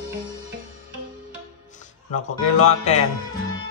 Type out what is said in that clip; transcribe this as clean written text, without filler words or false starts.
Nó có cái loa kèn.